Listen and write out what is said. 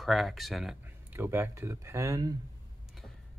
Cracks in it. Go back to the pen.